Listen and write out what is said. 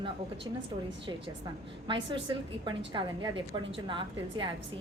ఒక చిన్న stories share చేస్తాను. మైసూర్ సిల్క్ ఇప్పటి నుంచి కాదండి, అది ఎప్పటి నుంచో నాకు తెలిసి I have seen.